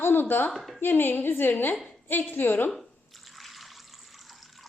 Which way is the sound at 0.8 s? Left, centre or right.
Left.